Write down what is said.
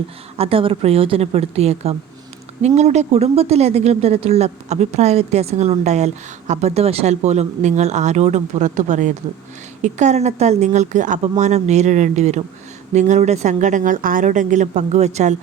അതവർ പ്രയോജനപ്പെടുത്തിയേക്കാം. നിങ്ങളുടെ കുടുംബത്തിൽ ഏതെങ്കിലും തരത്തിലുള്ള അഭിപ്രായ വ്യത്യാസങ്ങൾ ഉണ്ടായാൽ അബദ്ധവശാൽ പോലും നിങ്ങൾ ആരോടും പുറത്തു പറയരുത്. ഇക്കാരണത്താൽ നിങ്ങൾക്ക് അപമാനം നേരിടേണ്ടി വരും. നിങ്ങളുടെ സങ്കടങ്ങൾ ആരോടെങ്കിലും പങ്കുവച്ചാൽ.